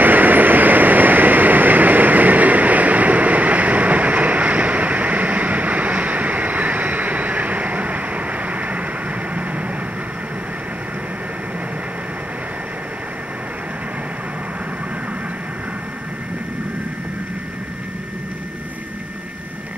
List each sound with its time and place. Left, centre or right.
0.0 s vehicle: right